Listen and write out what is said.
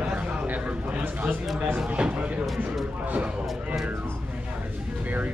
Everyone's got so they're very.